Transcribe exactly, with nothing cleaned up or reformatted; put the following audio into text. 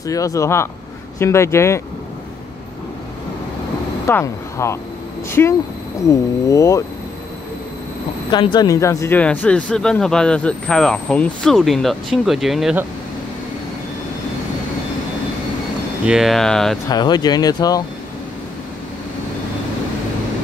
十月二十五号，新北捷运淡海轻轨甘正林站十九点四十四分，出发的是开往红树林的轻轨捷运列车。耶，彩绘捷运列车。